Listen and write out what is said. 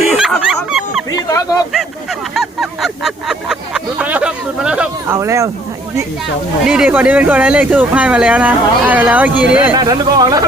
426หลุดมาแล้วครับหลุดมาแล้วครับ เอาแล้ว นี่ดีคนนี้เป็นคนให้เลขทูบให้มาแล้วนะให้มาแล้วเมื่อกี้นี้ นั่นก็ออกแล้ว